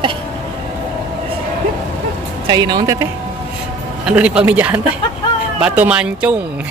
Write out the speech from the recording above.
Cai naon teh teh? Anu di Pamijahan teh. Batu Mancung.